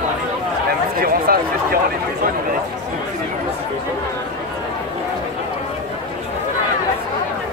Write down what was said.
Ce qui rend ça, c'est ce qui rend les nouilles bonnes en vérité.